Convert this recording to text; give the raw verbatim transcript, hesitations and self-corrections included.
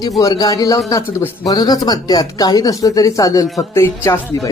वर गाणी लावून नाचत बसते. म्हणूनच म्हणतात, काही नसलं तरी चालेल, फक्त इच्छा असली पाहिजे.